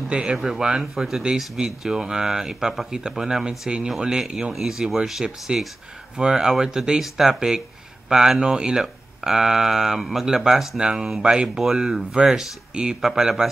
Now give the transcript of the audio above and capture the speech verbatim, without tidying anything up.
Good day everyone. For today's video, uh, ipapakita po namin sa inyo uli yung Easy Worship six. For our today's topic, paano ila- uh, maglabas ng Bible verse, ipapalabas.